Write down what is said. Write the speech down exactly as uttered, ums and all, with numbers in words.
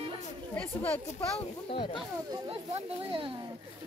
Eso va, que Pau, con esto ando, voy a.